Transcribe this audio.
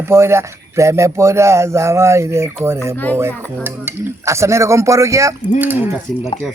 পয়রা প্রেমে পয়রা জামাই রে করে বউ এখন। আসান এরকম পরকিয়া।